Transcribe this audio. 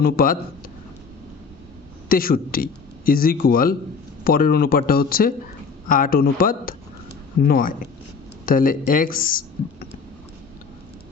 অনুপাত 63 is equal, পরের অনুপাতটা হচ্ছে 8:9। তাহলে এক্স।